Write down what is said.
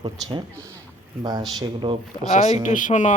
হচ্ছে বা সেগুলো প্রসেসিংয়ের। একটু শোনো।